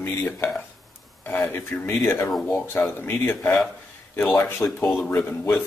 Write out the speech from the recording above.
Media path. If your media ever walks out of the media path, it'll actually pull the ribbon with